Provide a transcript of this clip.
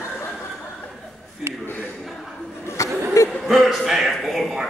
Fiú, Vörös fejet hol.